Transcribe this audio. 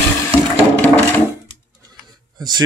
Let's see.